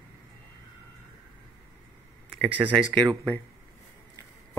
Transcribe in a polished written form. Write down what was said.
Exercise के रूप में।